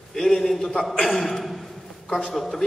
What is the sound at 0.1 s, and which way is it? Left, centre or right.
A man's voice, centre.